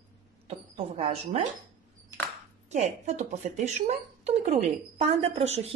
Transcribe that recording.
Το βγάζουμε και θα τοποθετήσουμε το μικρούλι. Πάντα προσοχή.